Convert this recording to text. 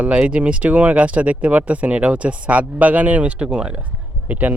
এই যে মিষ্টি কুমার গাছটা দেখতে পারতেছেন, এটা হচ্ছে ছাদ বাগানের মিষ্টি কুমার গাছ। এটার